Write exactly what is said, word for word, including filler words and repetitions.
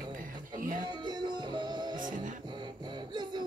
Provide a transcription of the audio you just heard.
Pan here. You see that?